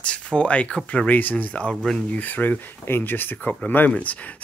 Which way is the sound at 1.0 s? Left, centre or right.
Left.